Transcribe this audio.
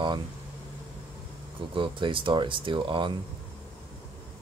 On. Google Play Store is still on.